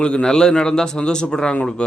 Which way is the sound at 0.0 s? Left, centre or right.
Centre.